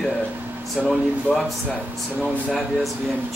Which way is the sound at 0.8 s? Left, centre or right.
Centre.